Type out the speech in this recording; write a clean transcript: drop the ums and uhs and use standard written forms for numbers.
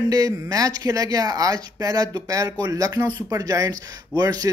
Day match खेला गया आज पहला दोपहर को लखनऊ super giants versus.